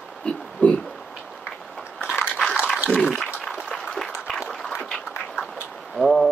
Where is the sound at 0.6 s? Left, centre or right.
Left.